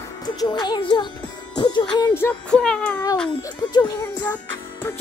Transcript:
Put your hands up. Put your hands up, crowd. Put your hands up. Put